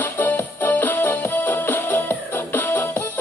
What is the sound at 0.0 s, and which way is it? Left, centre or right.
Music, left.